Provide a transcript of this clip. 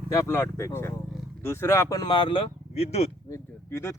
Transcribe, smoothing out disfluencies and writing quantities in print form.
त्या प्लॉटपेक्षा. हो, हो, हो. दुसरं आपण मारलं विद्युत. विद्युत. विद्युत.